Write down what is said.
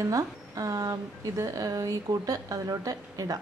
ഈ കൂട്ട് അതിലോട്ട് ഇടാം.